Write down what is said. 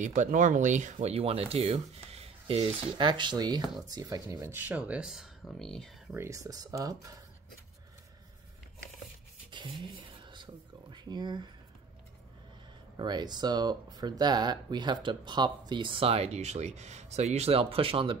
But normally what you want to do is you actually, let's see if I can even show this. Let me raise this up. Okay, so go here. All right, so for that, we have to pop the side usually. So usually I'll push on the